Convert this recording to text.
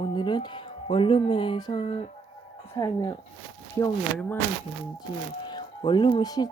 오늘은 원룸에서 살면 비용이 얼마나 되는지, 원룸을.